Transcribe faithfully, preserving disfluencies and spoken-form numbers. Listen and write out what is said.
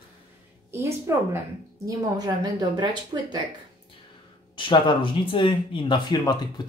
I jest problem. Nie możemy dobrać płytek. Trzy lata różnicy, inna firma tych płytek.